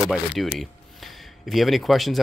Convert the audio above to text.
By the duty. If you have any questions